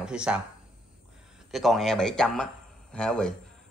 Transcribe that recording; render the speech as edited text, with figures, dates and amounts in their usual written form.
Phía sau cái con E700 á ha quý vị.